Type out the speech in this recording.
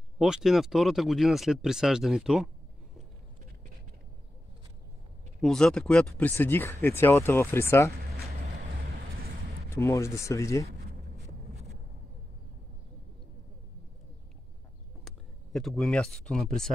Още на втората година след присаждането, лозата, която присадих, е цялата в реса. То може да се види. Ето го и мястото на присаждането.